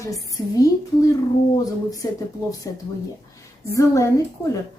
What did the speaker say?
Світлий розум і все тепло, все твоє. Зелений колір.